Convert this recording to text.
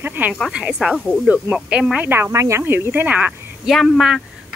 Khách hàng có thể sở hữu được một em máy đào mang nhãn hiệu như thế nào ạ? Yamaha.